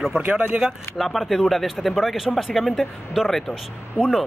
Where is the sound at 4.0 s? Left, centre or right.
Left.